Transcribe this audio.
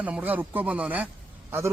ನಮ್ಮ ಹುಡುಗ ರುಬ್ಕೊ ಬಂದವನೆ. ಅದ್ರ.